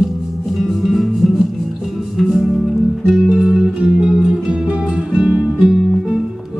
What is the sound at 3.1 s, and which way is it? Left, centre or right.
Music, centre.